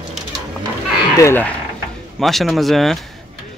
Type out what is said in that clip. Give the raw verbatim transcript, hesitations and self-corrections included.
Belə. Maşınımızın.